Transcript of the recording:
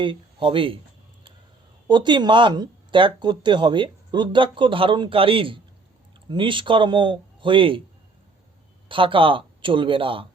হবে। অতি মান ত্যাগ করতে হবে। রুদ্রাক্ষ ধারণকারীর নিষ্কর্ম হয়ে থাকা চলবে না।